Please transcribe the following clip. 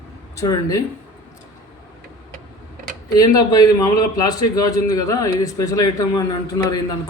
చూడండి, ఏందబ్బా ఇది మామూలుగా ప్లాస్టిక్ గాజు ఉంది కదా, ఇది స్పెషల్ ఐటమ్ అని అంటున్నారు ఏందనుకో.